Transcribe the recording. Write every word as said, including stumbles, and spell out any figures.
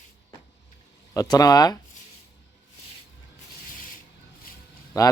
వస్తున్నావా?